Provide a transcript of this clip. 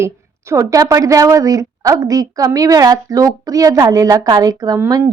छोट्या पडद्यावरील अगदी कमी वेळात लोकप्रिय झालेला कार्यक्रम म्हणजे.